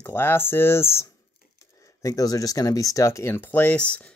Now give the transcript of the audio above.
Glasses. I think those are just going to be stuck in place.